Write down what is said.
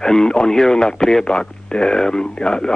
And on hearing that playback, I